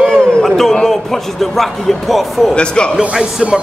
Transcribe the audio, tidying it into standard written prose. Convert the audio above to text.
I throw more punches than Rocky in part 4. Let's go. No ice in my